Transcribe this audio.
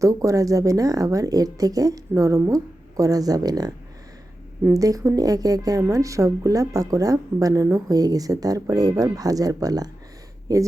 করা যাবে না, আবার এর থেকে নরমও করা যাবে না। দেখুন একে একে আমার সবগুলা পাকোড়া বানানো হয়ে গেছে। তারপরে এবার ভাজার পালা।